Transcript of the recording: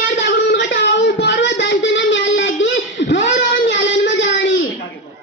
दगड़ून का टाऊ पोर 10 दिन म्याल लगी रो रो म्यालन में जानी।